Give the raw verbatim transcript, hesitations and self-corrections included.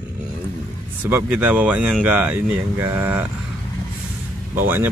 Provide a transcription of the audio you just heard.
Sebab kita bawanya nggak ini ya, nggak bawanya.